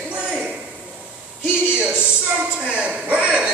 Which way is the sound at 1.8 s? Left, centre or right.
Right.